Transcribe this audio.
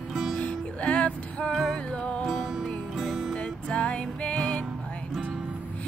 He left her lonely with a diamond mind.